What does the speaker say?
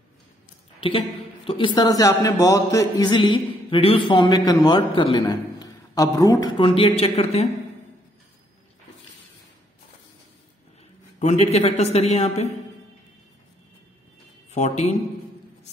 ठीक है, तो इस तरह से आपने बहुत easily reduce form में कन्वर्ट कर लेना है। अब रूट 28 चेक करते हैं। 28 के फैक्टर्स करिए यहाँ पे 14,